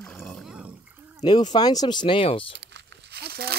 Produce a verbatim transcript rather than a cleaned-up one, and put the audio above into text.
New, find some snails.